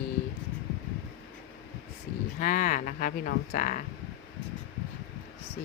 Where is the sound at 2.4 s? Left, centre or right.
Left.